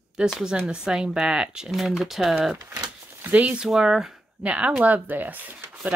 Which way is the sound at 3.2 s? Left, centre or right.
Right.